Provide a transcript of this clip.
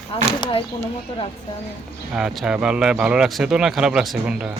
আছে ভাই, কোনো মতো রাখছে আমি। আচ্ছা, আল্লাহ ভালো রাখছে তো না খারাপ রাখছে, কোনটা?